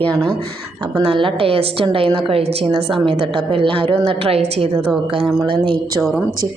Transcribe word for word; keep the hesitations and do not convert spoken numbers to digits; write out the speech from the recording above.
ആണ്. അപ്പോൾ നല്ല ടേസ്റ്റ് ഉണ്ടായിരുന്നു കഴിച്ചിരുന്ന സമയത്ത് കേട്ടോ. അപ്പോൾ എല്ലാവരും ഒന്ന് ട്രൈ ചെയ്ത് നോക്കുക. നമ്മൾ നെയ്ച്ചോറും ചിക്കൻ.